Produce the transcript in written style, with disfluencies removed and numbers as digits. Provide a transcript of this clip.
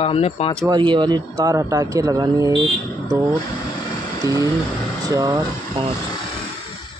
हमने 5 बार ये वाली तार हटा के लगानी है। 1 2 3 4 5।